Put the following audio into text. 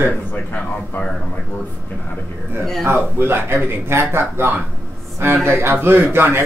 It was like kind of on fire, and I'm like, we're fucking out of here. Yeah. Oh, we like everything packed up, gone. And I was like, I've literally done.